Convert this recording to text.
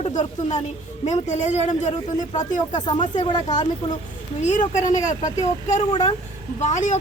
దొరుకుతుందని మేము తెలియజేయడం జరుగుతుంది. ప్రతి ఒక్క సమస్య కూడా కార్మికులు వీరొక్కరనే కాదు, ప్రతి ఒక్కరు కూడా వారి.